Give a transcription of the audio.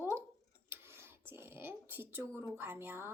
이제 뒤쪽으로 가면.